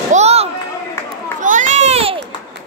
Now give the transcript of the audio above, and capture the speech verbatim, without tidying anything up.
Oh, Solid.